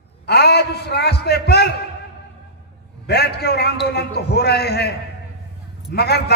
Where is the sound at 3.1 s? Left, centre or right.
Left.